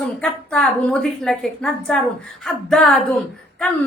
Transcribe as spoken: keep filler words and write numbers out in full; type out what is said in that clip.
কাত্তাবুন অধিক লেখক, নাজ্জারুন, হাদ্দাদুন। কান।